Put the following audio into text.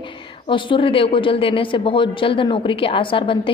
और सूर्य देव को जल देने से बहुत जल्द नौकरी के आसार बनते।